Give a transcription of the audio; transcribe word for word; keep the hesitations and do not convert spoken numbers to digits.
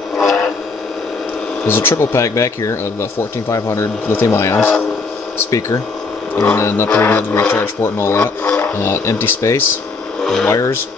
There's a triple pack back here of uh, fourteen five hundred lithium ions speaker, and then up here you have the recharge port and all that. Uh, empty space, the wires.